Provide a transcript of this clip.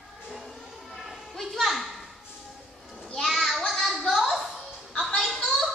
Which one? Yeah, what are those? Apa itu?